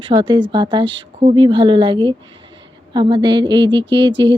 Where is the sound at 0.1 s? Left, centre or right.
Centre.